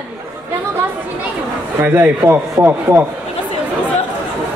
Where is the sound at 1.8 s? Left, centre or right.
Right.